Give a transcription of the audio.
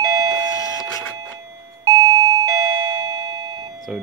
So